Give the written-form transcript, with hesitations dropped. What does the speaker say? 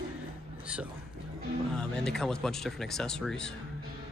So, and they come with a bunch of different accessories.